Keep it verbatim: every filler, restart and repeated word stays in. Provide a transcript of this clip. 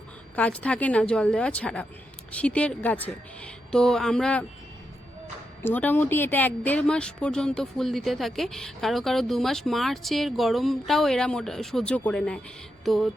কাজ থাকে না জল দেওয়া ছাড়া শীতের গাছে। তো আমরা মোটামুটি এটা এক দেড় মাস পর্যন্ত ফুল দিতে থাকে, কারো কারো দু মাস। মার্চের গরমটাও এরা মোটা সহ্য করে নেয়। তো।